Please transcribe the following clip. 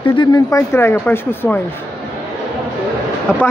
Pedido mesmo para entrega, para excursões. A